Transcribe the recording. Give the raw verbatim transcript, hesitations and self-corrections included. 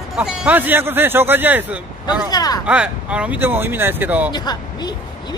あ、阪神ヤクルト戦消化試合です。あの、はい、あの見ても意味ないですけど。いや、意味。